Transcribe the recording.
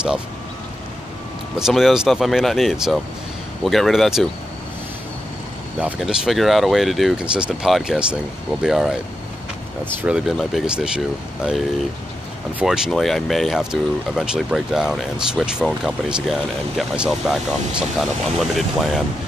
stuff. But some of the other stuff I may not need, so we'll get rid of that too. Now, if I can just figure out a way to do consistent podcasting, we'll be all right. That's really been my biggest issue. Unfortunately, I may have to eventually break down and switch phone companies again and get myself back on some kind of unlimited plan.